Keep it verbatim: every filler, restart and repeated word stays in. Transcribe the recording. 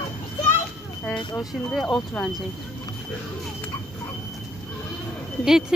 Evet, o şimdi ot verecek. Getir.